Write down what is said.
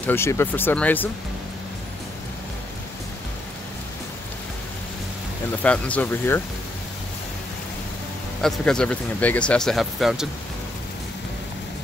Toshiba for some reason. And the fountain's over here. That's because everything in Vegas has to have a fountain.